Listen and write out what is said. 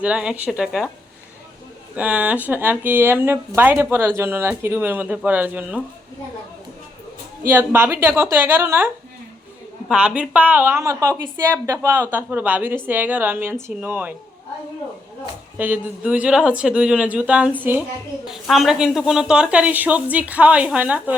জোড়া 100 টাকা। আর কি এমনি বাইরে পরার জন্য না, আর কি রুমের মধ্যে পরার জন্য। ইয়া ভাবিরটা কত, 11 না? ভাবির পাও, আমার পাও কি স্যাপটা পাও, তারপরে ভাবির হচ্ছে 11, আমি আনছি 9। এই যে দুই জোড়া হচ্ছে দুইজনে জুতা আনছি। আমরা কিন্তু কোনো তরকারি সবজি খাওয়াই হয় না তো।